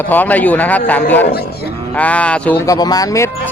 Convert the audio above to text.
ท้องได้อยู่นะครับ3 เดือน สูงก็ประมาณเมตร